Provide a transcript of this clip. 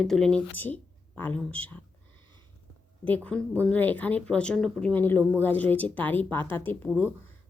তুলে নিচ্ছি পালং শাক। দেখুন বন্ধুরা, এখানে প্রচণ্ড পরিমাণে লম্বু গাছ রয়েছে, তারই পাতাতে পুরো।